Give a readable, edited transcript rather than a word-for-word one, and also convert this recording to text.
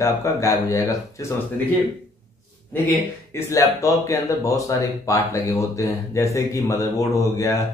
आपका गायब हो जाएगा। चलिए समझते हैं। देखिए इस लैपटॉप के अंदर बहुत सारे पार्ट लगे होते हैं, जैसे कि मदरबोर्ड हो गया,